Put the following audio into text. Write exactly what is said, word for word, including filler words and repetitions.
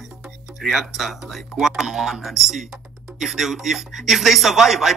reactor like one on one and see if they if if they survive. I.